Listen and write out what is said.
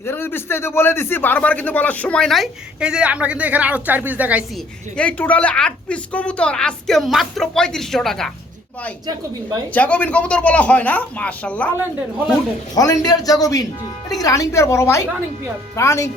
এখানে কিন্তু বিস্তারিত বলে দিছি, বারবার কিন্তু বলার সময় নাই। এই যে আমরা কিন্তু এখানে আরো 4 পিস দেখাইছি। এই টোটালে 8 পিস কবুতর আজকে মাত্র 3500 টাকা। ভাই জ্যাকোবিন ভাই। জ্যাকোবিন কবুতর বলা হয় না, মাশাআল্লাহ। হল্যান্ডের, হল্যান্ডের। হল্যান্ডের জ্যাকোবিন। এটা কি রানিং পেয়ার বড় ভাই? Running pair. Running.